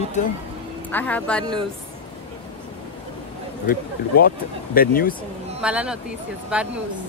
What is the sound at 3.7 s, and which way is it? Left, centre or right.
Speech, left.